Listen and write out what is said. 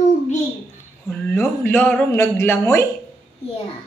Tubig. Hulo, larom naglangoy? Yeah.